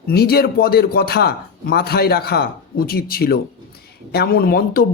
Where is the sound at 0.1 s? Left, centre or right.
Left.